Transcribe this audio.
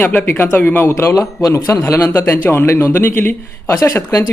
आपल्या पिकांचा विमा उतरवला व नुकसान झाल्यानंतर त्यांची ऑनलाईन नोंदणी केली, अशा शेतकऱ्यांची.